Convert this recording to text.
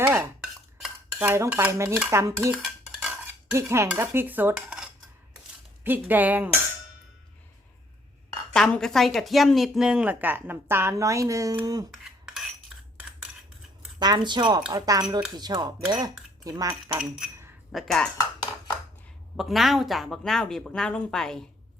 อ ใส่ลงไปแม่นิดตำพริก พริกแห้งกับพริกสด พริกแดง ตำก็ใส่กระเทียมนิดนึงแล้วก็น้ำตาลน้อยนึง ตามชอบเอาตามรสที่ชอบเด้อที่มักกัน แล้วก็ บักนาวจ้ะบักนาวบีบบักนาวลงไป